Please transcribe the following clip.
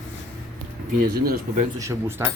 Finezyny rozpływające się w ustach.